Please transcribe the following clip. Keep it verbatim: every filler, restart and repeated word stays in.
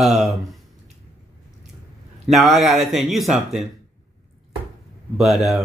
Um, now I gotta send you something, but um.